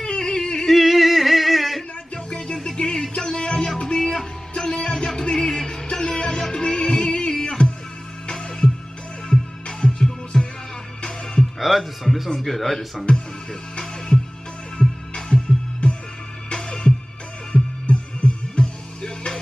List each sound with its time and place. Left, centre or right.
0.0 s a sound: left
0.7 s singing: centre
2.2 s music: centre
11.6 s music: centre
12.4 s a man's voice: centre
13.7 s music: left